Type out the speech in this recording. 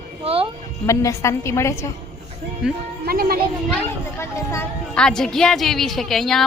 મનને શાંતિ મળે છે? હમ? મને મળે. આ જગ્યા જ એવી છે કે અહીંયા.